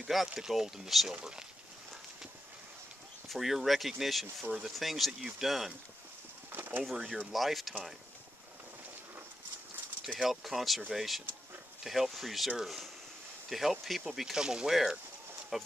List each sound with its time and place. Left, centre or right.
0.0 s speech: centre
3.3 s speech: centre
6.5 s pigeon: right
6.8 s speech: centre
10.1 s speech: centre